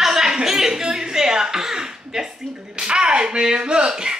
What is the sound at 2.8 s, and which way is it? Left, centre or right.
Speech, right.